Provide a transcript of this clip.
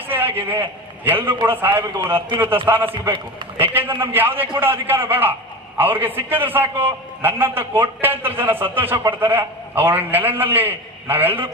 ಆಗಿದೆ. ಎಲ್ಲರೂ ಕೂಡ ಸಾಹೇಬರಿಗೆ ಒಂದು ಅತ್ಯುನ್ನತ ಸ್ಥಾನ ಸಿಗಬೇಕು. ಯಾಕೆಂದ್ರೆ ನಮ್ಗೆ ಯಾವುದೇ ಕೂಡ ಅಧಿಕಾರ ಬೇಡ, ಅವ್ರಿಗೆ ಸಿಕ್ಕಿದ್ರೆ ಸಾಕು, ನನ್ನಂತ ಕೋಟ್ಯಾಂತರ ಜನ ಸಂತೋಷ ಪಡ್ತಾರೆ. ಅವರ ನೆಲೆಯಲ್ಲಿ ನಾವೆಲ್ಲರೂ.